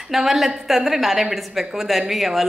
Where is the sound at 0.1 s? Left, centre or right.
Centre.